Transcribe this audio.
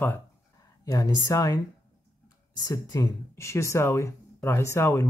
يعني sine 60 إيش يساوي؟ راح يساوي.